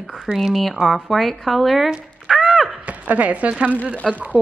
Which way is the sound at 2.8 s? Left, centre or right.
Right.